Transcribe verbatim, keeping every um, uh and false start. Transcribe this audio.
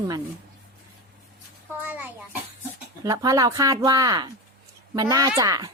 มัน เพราะอะไรอ่ะ แล้วเพราะเราคาดว่ามันน่าจะ